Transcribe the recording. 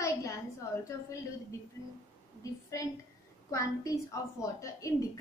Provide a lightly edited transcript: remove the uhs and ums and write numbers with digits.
Five glasses are also filled with different, different quantities of water in.